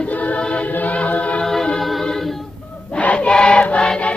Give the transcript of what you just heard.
zulu. Ba ke vanda.